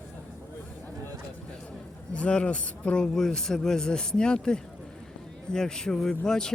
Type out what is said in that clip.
Зараз спробую себе засняти. Якщо ви бачите.